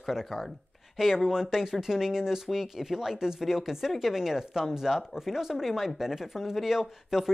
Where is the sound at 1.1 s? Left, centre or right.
Centre.